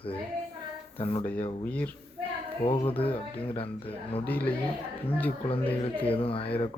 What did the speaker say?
தன்னுடைய உயிர் போகுது அப்படிங்கிற அந்த நொடியிலையும் பிஞ்சு குழந்தைகளுக்கு எதுவும் ஆயிடக்கூடாது.